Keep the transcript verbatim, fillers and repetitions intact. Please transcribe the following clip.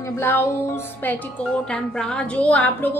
Blouse, petticoat and bra जो आप लोगों।